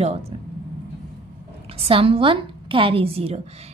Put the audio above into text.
అవుతుంది. Sum 1 carry 0.